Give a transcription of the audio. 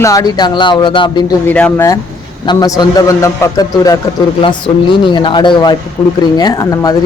ஆடிட்டாங்களா அவ்வளோதான் அப்படின்ட்டு விடாமல் நம்ம சொந்த பந்தம் பக்கத்தூர் அக்கத்தூருக்கெலாம் சொல்லி நீங்கள் நாடக வாய்ப்பு கொடுக்குறீங்க. அந்த மாதிரி.